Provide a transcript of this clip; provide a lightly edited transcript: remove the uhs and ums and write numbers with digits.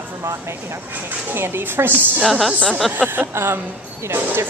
Vermont make, candy, for instance. You know,